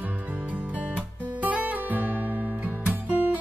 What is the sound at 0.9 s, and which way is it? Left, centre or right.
Music, right.